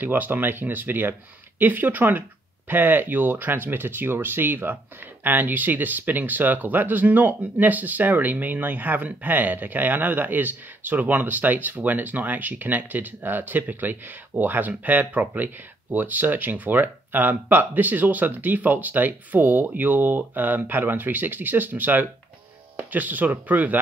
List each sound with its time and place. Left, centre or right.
0.0 s speech: right